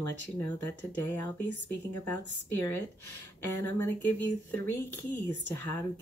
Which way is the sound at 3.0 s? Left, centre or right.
Left.